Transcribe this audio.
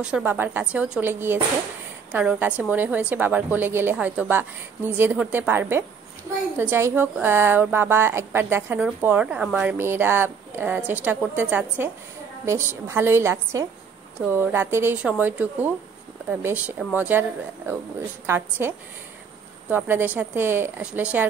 ওর বাবার কাছেও চলে গিয়েছে, কারণ ওর কাছে মনে হয়েছে বাবার কোলে গেলে হয়তো বা নিজে ধরতে পারবে। তো যাই হোক, ওর বাবা একবার দেখানোর পর আমার মেয়েরা চেষ্টা করতে চাচ্ছে, বেশ ভালোই লাগছে। তো রাতের এই সময়টুকু বেশ মজার কাটছে। তো আপনাদের সাথে আসলে শেয়ার।